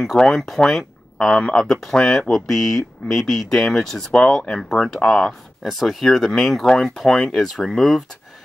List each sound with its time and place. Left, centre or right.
0.2 s speech: centre
4.1 s speech: centre
4.6 s speech: centre
5.0 s speech: centre
5.6 s speech: centre